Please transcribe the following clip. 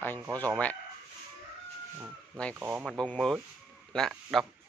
Anh có giỏ mẹ. Nay có mặt bông mới lạ độc.